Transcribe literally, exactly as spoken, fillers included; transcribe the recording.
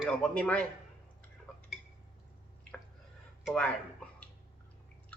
พี่น้องบ่มีไม้ เพราะว่า